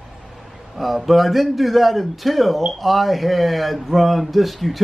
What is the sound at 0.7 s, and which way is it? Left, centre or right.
Speech, centre.